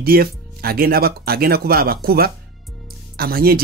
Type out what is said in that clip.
ADF agenda kuba abakuba amanye nti.